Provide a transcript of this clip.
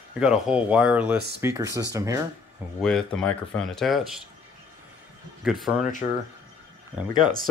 We got a whole wireless speaker system here with the microphone attached. Good furniture. And we got